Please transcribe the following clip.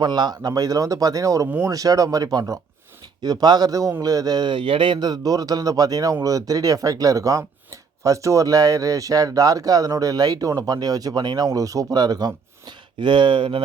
பண்ணலாம். நம்ம இதில் வந்து பார்த்திங்கன்னா ஒரு 3 ஷேடோ மாதிரி பண்ணுறோம். இது பார்க்குறதுக்கு உங்களுக்கு இது எடை இந்த தூரத்துலேருந்து பார்த்தீங்கன்னா உங்களுக்கு 3D எஃபெக்டில் இருக்கும். ஃபஸ்ட்டு ஒரு லேயர் ஷேட் டார்க்காக அதனுடைய லைட்டு ஒன்று பண்ணி வச்சு பண்ணிங்கன்னா உங்களுக்கு சூப்பராக இருக்கும். இது.